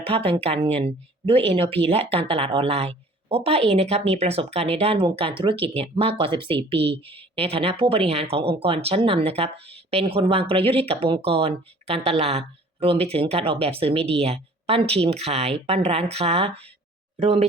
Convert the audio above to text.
ภาพทางการเงินด้วย NLP และการตลาดออนไลน์ โอป้าเองนะครับมีประสบการณ์ในด้านวงการธุรกิจเนี่ยมากกว่า 14 ปี ในฐานะผู้บริหารขององค์กรชั้นนำนะครับ เป็นคนวางกลยุทธ์ให้กับองค์กร การตลาด รวมไปถึงการออกแบบสื่อมีเดีย ปั้นทีมขาย ปั้นร้านค้า รวมไป